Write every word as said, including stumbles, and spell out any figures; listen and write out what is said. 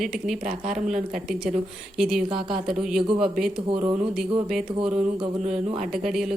అన్నిటికిని ప్రాకారములను కట్టించెను. ఇదిగాక అతడు ఎగువ బేత్ హోరోను, దిగువ బేత్ హోరోను గవనులను అడ్డగడియలు.